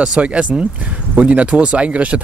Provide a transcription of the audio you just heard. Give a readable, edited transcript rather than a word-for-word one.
Das Zeug essen und die Natur ist so eingerichtet.